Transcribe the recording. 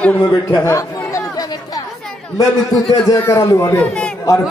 में बैठा है। ले नी तू ते जयकारा लुआ दे। और।